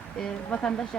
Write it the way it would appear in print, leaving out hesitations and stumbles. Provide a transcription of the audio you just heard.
Vatandaş.